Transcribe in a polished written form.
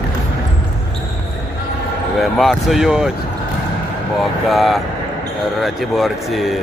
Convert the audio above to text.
Вимацують. Бока ратиборці.